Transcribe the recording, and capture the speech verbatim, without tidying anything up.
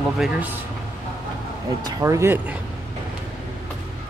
Elevators at Target.